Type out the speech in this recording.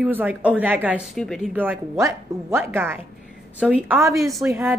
He was like, oh, that guy's stupid. He'd be like, what? What guy? So he obviously had